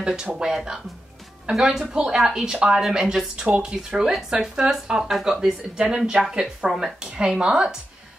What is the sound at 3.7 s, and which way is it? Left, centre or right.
Speech, centre.